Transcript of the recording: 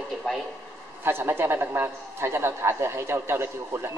เก็บไว้ ถ้าฉันไม่แจ้งไปมาใช้เจ้าหลักฐานเนี่ยให้เจ้าหน้าที่ของคนละ